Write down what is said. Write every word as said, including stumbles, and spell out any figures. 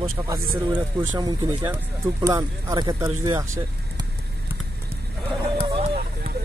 Boshqa pozitsiyada o'ynatib ko'rish ham mumkin ekan. To'p bilan harakatlari juda yaxshi.